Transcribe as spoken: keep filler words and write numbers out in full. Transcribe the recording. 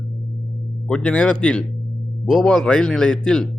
கொஞ்ச நேரத்தில் போபால் ரயில் நிலையத்தில்.